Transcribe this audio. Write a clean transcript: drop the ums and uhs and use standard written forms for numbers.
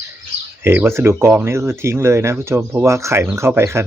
วัสดุกรองนี่ก็คือทิ้งเลยนะผู้ชมเพราะว่าไข่มันเข้าไปข